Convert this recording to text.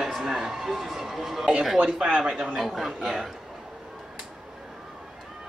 Now. And 45 right down that corner. Yeah. All right.